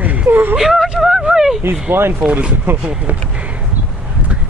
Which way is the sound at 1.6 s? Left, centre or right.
Right.